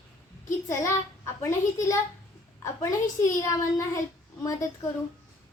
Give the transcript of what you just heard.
की चला, आपणही श्रीरामांना मदत करू.